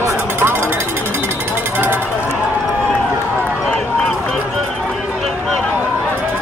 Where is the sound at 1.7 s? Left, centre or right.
Right.